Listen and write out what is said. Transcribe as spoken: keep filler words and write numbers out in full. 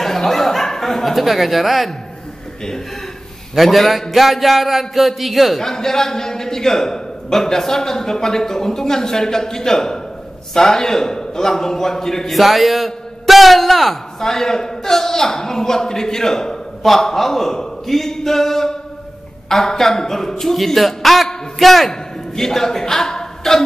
Itu kan ganjaran. Okey. Ganjaran, okay. Ganjaran ketiga. Ganjaran yang ketiga, berdasarkan kepada keuntungan syarikat kita, saya telah membuat kira-kira. Saya telah. Saya telah membuat kira-kira bahawa kita akan bercuti. Kita akan. Kita akan.